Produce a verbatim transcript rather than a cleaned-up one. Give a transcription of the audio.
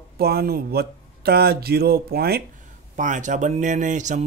છપ્પન વત્તા zero point પાંચ. આ બંનેને.